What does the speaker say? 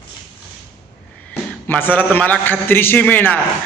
मसाला तुम्हाला खात्रीशीर मिळणार.